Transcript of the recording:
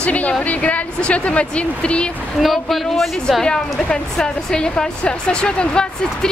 К сожалению, проиграли со счетом 1-3, но боролись прямо до конца. Последняя партия со счетом 23.